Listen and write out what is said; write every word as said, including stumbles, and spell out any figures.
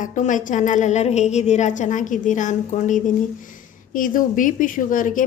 Back to my channel. ಎಲ್ಲರೂ ಹೇಗಿದ್ದೀರಾ? ಚೆನ್ನಾಗಿದ್ದೀರಾ ಅಂದ್ಕೊಂಡಿದ್ದೀನಿ. ಇದು ಬಿ ಪಿ ಶುಗರ್ಗೆ.